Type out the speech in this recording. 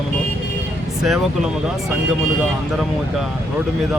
సేవకులముగా, సంఘములుగా అందరము ఇక రోడ్డు మీద.